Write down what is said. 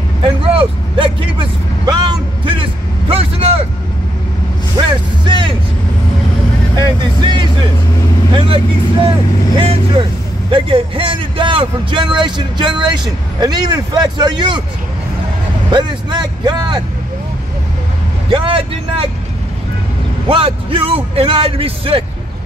And ropes that keep us bound to this cursed earth, where sins and diseases and, like he said, cancer that get handed down from generation to generation and even affects our youth. But it's not God. God did not want you and I to be sick.